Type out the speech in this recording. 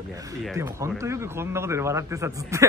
いや、でも本当よくこんなことで笑ってさ、ずっと。